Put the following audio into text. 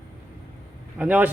안녕하십니까.